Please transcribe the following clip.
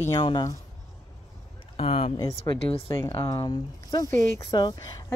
Fiona is producing some figs, so I